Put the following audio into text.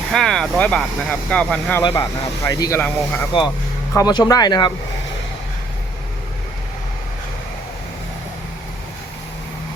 500 บาทนะครับ 9,500 บาทนะครับ ใครที่กำลังมองหาก็เข้ามาชมได้นะครับ